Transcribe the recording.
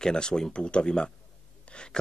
Na svojim putovima.